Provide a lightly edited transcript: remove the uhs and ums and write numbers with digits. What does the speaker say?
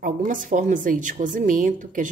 Algumas formas aí de cozimento que a